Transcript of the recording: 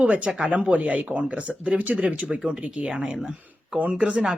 വെച്ച കലം പോലെയായി കോൺഗ്രസ് ദ്രവിച്ചു ദ്രവിച്ചു പോയിക്കൊണ്ടിരിക്കുകയാണ് എന്ന്. കോൺഗ്രസിനകത്ത്.